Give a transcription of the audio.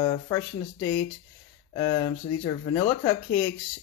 Freshness date. So these are vanilla cupcakes.